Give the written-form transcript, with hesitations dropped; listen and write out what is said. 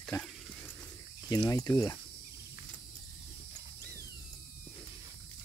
Aquí no hay duda.